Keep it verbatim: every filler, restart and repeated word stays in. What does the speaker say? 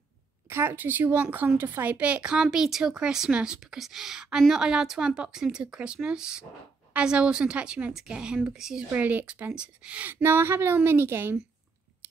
Characters you want Kong to fight, but it can't be till Christmas because I'm not allowed to unbox him till Christmas, as I wasn't actually meant to get him because he's really expensive. Now I have a little mini game.